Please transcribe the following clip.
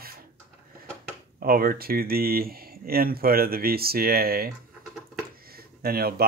Over to the input of the VCA. Then you'll